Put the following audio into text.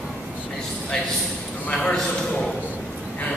My heart is so full. And